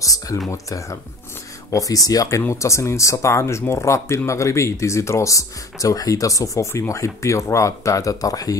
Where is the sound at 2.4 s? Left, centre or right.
Left.